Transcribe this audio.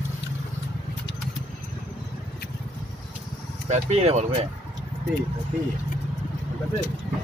8 ปีเลยบ่ลูกพี่ ปี 8 ปี 8 ปี.